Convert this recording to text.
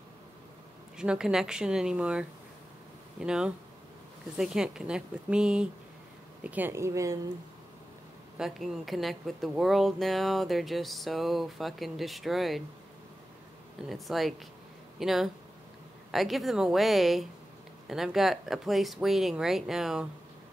There's no connection anymore, you know? Because they can't connect with me. They can't even fucking connect with the world now. They're just so fucking destroyed. And it's like, you know, I give them away, and I've got a place waiting right now.